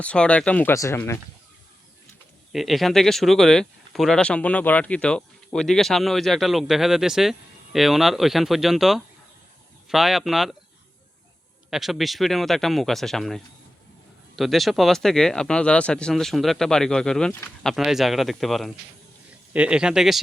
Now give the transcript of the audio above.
ছড়া একটা মুখ আছে সামনে। এখান থেকে শুরু করে পুরাটা সম্পূর্ণ ভরাটকৃত। ওইদিকে সামনে ওই যে একটা লোক দেখা যাইতেছে, ওনার ওইখান পর্যন্ত প্রায় আপনার 120 ফিটের মতো একটা মুখ আছে সামনে। তো দেশ ও প্রবাস থেকে আপনারা যারা চাইতেছেন যে সুন্দর একটা বাড়ি ক্রয় করবেন, আপনারা এই জায়গাটা দেখতে পারেন। এখান থেকে।